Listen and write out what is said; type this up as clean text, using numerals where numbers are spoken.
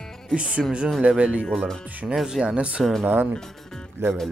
Üssümüzün leveli olarak düşünüyoruz. Yani sığınağın leveli.